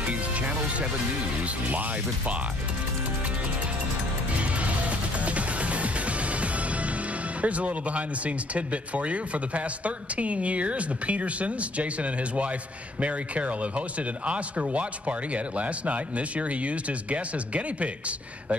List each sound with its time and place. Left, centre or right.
0.1 s music: right
1.4 s speech: right
4.4 s music: right
7.4 s speech: right